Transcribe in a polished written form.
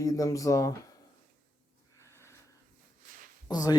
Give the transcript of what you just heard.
Їдемо за.